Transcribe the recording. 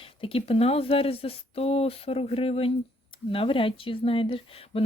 Такий пенал зараз за 140 гривень навряд чи знайдеш. Бо